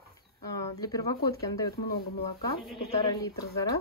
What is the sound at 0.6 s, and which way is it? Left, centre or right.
Speech, centre.